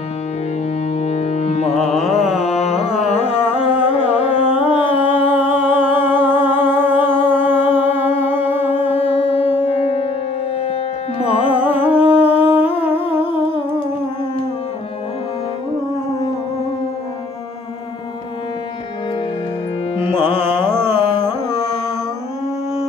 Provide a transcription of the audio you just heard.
মা। মা। মা।